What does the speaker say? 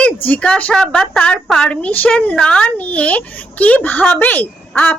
জিজ্ঞাসা বা তার পারমিশন না নিয়ে কিভাবে?